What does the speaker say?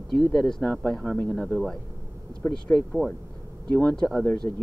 Do that is not by harming another life. It's pretty straightforward. Do unto others as you